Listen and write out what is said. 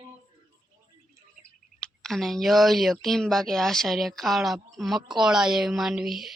અને જોઈ લ્યો કેમ બાકી આ સાઈડે કાળા મકોડા જેવી માંડવી.